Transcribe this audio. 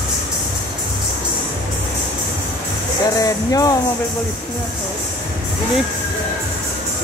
Kerennya mobil polisinya. Ini.